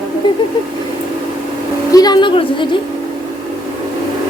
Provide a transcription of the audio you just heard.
কি রান্না করেছো জেঠি?